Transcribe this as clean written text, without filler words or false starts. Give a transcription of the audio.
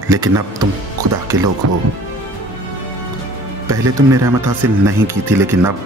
लेकिन अब तुम खुदा के लोग हो। पहले तुमने रहमत हासिल नहीं की थी, लेकिन अब।